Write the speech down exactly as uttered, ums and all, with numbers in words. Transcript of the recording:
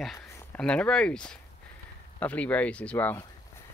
Yeah, and then a rose. Lovely rose as well.